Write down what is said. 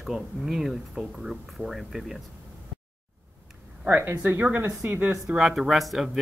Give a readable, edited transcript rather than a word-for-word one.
Meaningful group for amphibians. All right, and so you're going to see this throughout the rest of